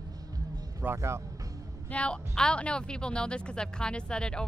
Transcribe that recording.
Rock out. Now, I don't know if people know this because I've kind of said it over.